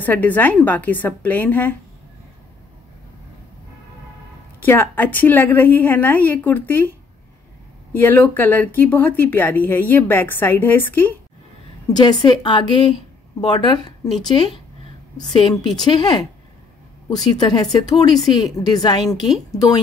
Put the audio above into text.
सा डिज़ाइन, बाकी सब प्लेन है। क्या अच्छी लग रही है ना ये कुर्ती, येलो कलर की, बहुत ही प्यारी है। ये बैक साइड है इसकी, जैसे आगे बॉर्डर नीचे सेम पीछे है, उसी तरह से थोड़ी सी डिज़ाइन की 2।